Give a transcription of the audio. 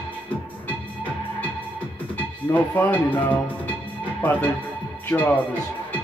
It's no fun, you know, but the job is